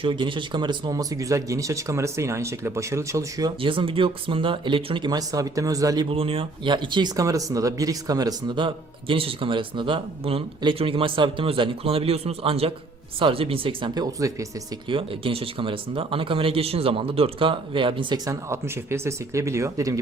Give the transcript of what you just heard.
Geniş açı kamerasının olması güzel. Geniş açı kamerası da yine aynı şekilde başarılı çalışıyor. Cihazın video kısmında elektronik imaj sabitleme özelliği bulunuyor. Ya 2x kamerasında da 1x kamerasında da geniş açı kamerasında da bunun elektronik imaj sabitleme özelliğini kullanabiliyorsunuz. Ancak sadece 1080p 30 FPS destekliyor geniş açı kamerasında. Ana kameraya geçtiğin zaman da 4K veya 1080 60 FPS destekleyebiliyor. Dediğim gibi.